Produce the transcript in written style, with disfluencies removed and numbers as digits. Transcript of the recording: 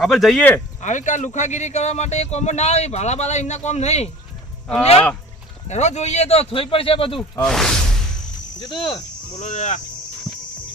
આપણે જઈએ. આવી કા લુખાગીરી કરવા માટે એ કોમ ના આવી, ભાલા બાલા એમના કોમ નહીં. હા. હેરો જોઈએ તો થઈ પડશે બધું. હા. જીતુ. બોલો દાદા.